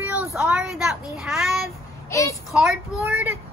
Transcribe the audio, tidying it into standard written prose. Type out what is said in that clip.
Materials are that we have is cardboard.